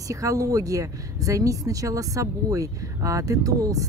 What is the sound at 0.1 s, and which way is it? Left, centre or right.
A woman's voice, right.